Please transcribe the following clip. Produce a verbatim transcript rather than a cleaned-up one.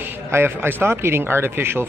I have I stopped eating artificial